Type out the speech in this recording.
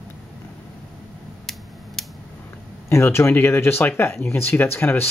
And they'll join together just like that. And you can see that's kind of a